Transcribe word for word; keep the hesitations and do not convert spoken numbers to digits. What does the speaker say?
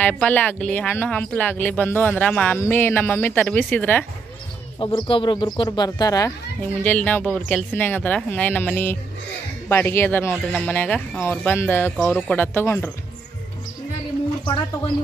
ಕಾಯಿಪಲ್ಯ ಆಗಲಿ, ಹಣ್ಣು ಹಂಪ್ಲಾಗಲಿ ಬಂದು ಅಂದ್ರೆ ಮಮ್ಮಿ ನಮ್ಮ ಮಮ್ಮಿ ತರ್ಬಿಸಿದ್ರ ಒಬ್ರಿಗೊಬ್ರು ಒಬ್ರಿಗೊಬ್ರು ಬರ್ತಾರ. ಈಗ ಮುಂಜಾನೆ ಒಬ್ಬೊಬ್ರು ಕೆಲ್ಸನ್ಯಾಗ ಅದಾರ. ಹಂಗಾಗಿ ನಮ್ಮ ಮನೆ ಬಾಡಿಗೆ ಅದಾರ ನೋಡ್ರಿ ನಮ್ಮ ಮನ್ಯಾಗ. ಅವ್ರು ಬಂದು ಅವರು ಕೂಡ ತಗೊಂಡ್ರು. ಮೂರು ಕೊಡ ತಗೊಂಡು.